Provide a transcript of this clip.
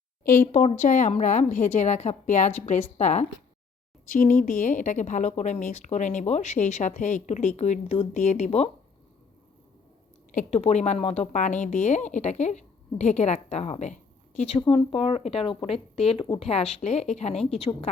এই পর্যায়ে আমরা ভেজে রাখা পেঁয়াজ ব্রেস্তা চিনি দিয়ে এটাকে ভালো করে মিক্সড করে নিব। সেই সাথে একটু লিকুইড দুধ দিয়ে দিব। একটু পরিমাণ মতো পানি দিয়ে এটাকে ঢেকে রাখতে হবে। কিছুক্ষণ পর এটার উপরে তেল উঠে আসলে এখানে কিছু